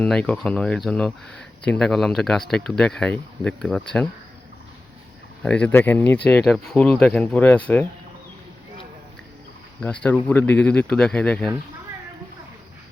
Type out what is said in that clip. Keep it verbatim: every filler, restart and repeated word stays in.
নাই কখনো, এর জন্য চিন্তা করলাম যে গাছটা একটু দেখাই। দেখতে পাচ্ছেন, আর এই যে দেখেন নিচে এটার ফুল দেখেন পড়ে আছে। গাছটার উপরের দিকে যদি একটু দেখাই, দেখেন।